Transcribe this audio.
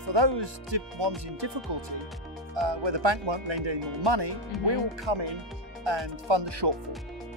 For those ones in difficulty, where the bank won't lend any more money, we will come in and fund the shortfall.